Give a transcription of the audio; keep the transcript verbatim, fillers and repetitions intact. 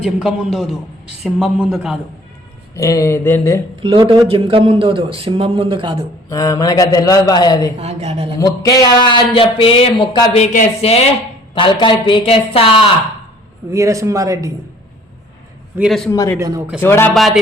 జింక ముందోదు, సింహం ముందు కాదు. ఏ ఇదేంటి? లోటు జింక ముందోదు, సింహం ముందు కాదు. ఆ, మనకు అది తెలియదు బాయ్ అది. ఆ గాడల. ముక్కే కదా అని చెప్పి ముక్క పీకేస్తే తలకాయ పీకేస్తా. వీరసింహారెడ్డి, వీరసింహారెడ్డి అని ఒక చూడబ్బా.